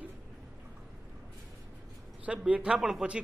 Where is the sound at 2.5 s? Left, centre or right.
Centre.